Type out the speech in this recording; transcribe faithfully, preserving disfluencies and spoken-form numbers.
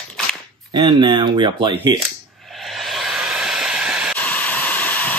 And now we apply heat.